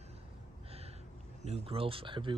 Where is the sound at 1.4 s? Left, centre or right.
Right.